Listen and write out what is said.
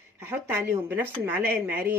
هحط عليهم بنفس المعلقة المعياريه.